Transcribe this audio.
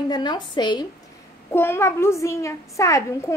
Ainda não sei. Com uma blusinha, sabe? Um